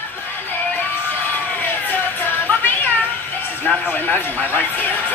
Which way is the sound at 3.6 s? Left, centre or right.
Left.